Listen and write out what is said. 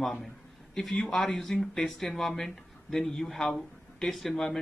Environment. If you are using test environment, then you have test environment.